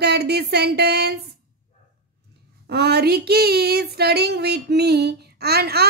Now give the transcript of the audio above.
At this sentence. Ricky is studying with me and I.